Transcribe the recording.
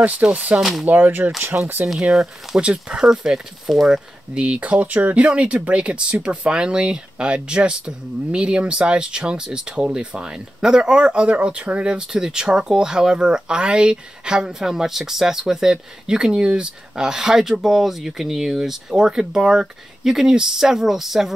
Are still some larger chunks in here, which is perfect for the culture. You don't need to break it super finely, just medium-sized chunks is totally fine. Now there are other alternatives to the charcoal, however, I haven't found much success with it. You can use hydroballs, you can use orchid bark, you can use several